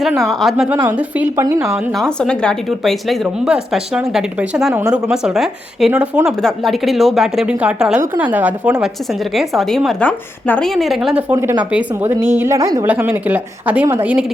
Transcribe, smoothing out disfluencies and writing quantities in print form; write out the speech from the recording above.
இதில் நான் ஆத்மாத்மா நான் வந்து ஃபீல் பண்ணி நான் சொன்ன கிராட்டிடியூட் பயிற்சியில் இது ரொம்ப ஸ்பெஷலான கிராட்டிடியூட் பயிற்சி. அதான் நான் உணர்வுபூர்வமாக சொல்கிறேன். என்னோட ஃபோன் அப்படி தான் அடிக்கடி லோ பேட்டரி அப்படின்னு காட்டுற அளவுக்கு நான் அந்த ஃபோனை வச்சு செஞ்சிருக்கேன். ஸோ அதே மாதிரி தான் நிறைய நேரங்களில் அந்த ஃபோன் கிட்ட நான் பேசும்போது, நீ இல்லைனா இந்த உலகமே எனக்கு இல்லை. அதே மாதிரி தான் இன்னைக்கு.